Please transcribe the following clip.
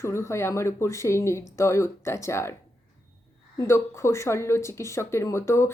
শুরু হয় আমার উপর সেই নির্দয় অত্যাচার। দক্ষ শল্য চিকিৎসকের মতো।